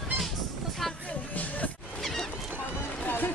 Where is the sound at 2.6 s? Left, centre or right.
Left.